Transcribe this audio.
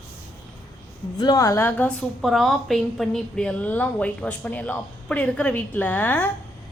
இவ்வளோ அழகாக சூப்பராக பெயிண்ட் பண்ணி இப்படி எல்லாம் ஒயிட் வாஷ் பண்ணி எல்லாம் அப்படி இருக்கிற வீட்டில்.